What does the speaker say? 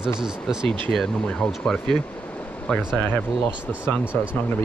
This edge here normally holds quite a few. Like I say, I have lost the sun, so it's not going to be